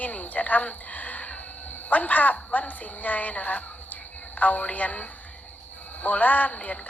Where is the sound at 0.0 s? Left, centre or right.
Left.